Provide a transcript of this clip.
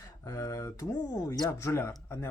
Тому я бджоляр, а не